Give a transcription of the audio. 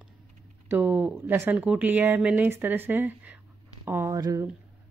तो लहसुन कूट लिया है मैंने इस तरह से और।